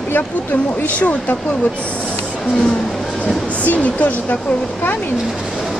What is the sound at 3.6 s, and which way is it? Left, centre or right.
Speech, left.